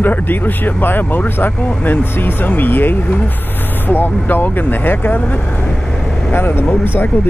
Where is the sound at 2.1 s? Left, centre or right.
Left.